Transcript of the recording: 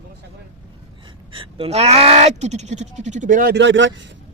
Berai, berai, berai.